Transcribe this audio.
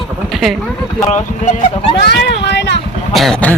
অসুবিধা হয়ে যায় তখন। না, হয় না।